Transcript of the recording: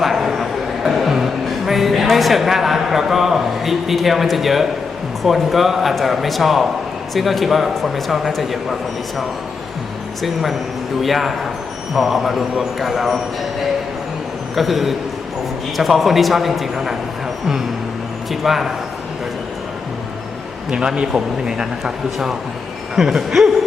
ไหร่ครับ ไม่เชิงน่ารักแล้วก็detail มันจะเยอะ คนก็อาจจะไม่ชอบ ซึ่งก็คิดว่าคนไม่ชอบน่าจะเยอะกว่าคนที่ชอบ ซึ่งมันดูยากครับ พอเอามารวมๆกันแล้ว ก็คือเฉพาะคนที่ชอบจริงๆเท่านั้นครับ คิดว่านะครับโดยส่วนตัว อย่างน้อยมีผมหนึ่งในนั้นนะครับที่ชอบ ครับ